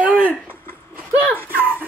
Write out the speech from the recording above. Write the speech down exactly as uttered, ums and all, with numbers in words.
Damn it!